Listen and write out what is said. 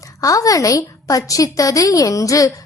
அவனை பட்சித்தது என்று.